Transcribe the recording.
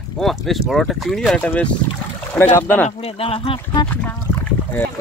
ও বেশ বড় একটা চিংড়ি আর একটা বেশ একটা গাবদা না। হ্যাঁ।